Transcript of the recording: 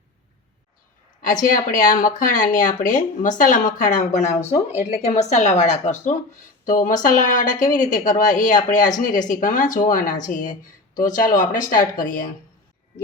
આજે આપણે આ મખાણાને આપણે મસાલા મખાણા બનાવશું, એટલે કે મસાલાવાળા કરશું. તો મસાલાવાળા કેવી રીતે કરવા એ આપણે આજની રેસીપીમાં જોવાના છીએ. તો ચાલો આપણે સ્ટાર્ટ કરીએ.